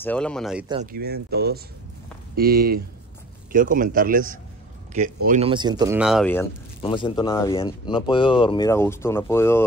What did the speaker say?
La manadita, aquí vienen todos. Y quiero comentarles que hoy no me siento nada bien. No me siento nada bien. No he podido dormir a gusto, no he podido.